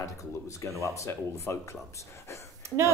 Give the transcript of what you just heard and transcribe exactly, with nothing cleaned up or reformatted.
Radical that was going to upset all the folk clubs. No.